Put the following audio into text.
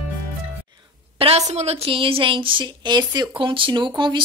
Próximo lookinho, gente, esse eu continuo com o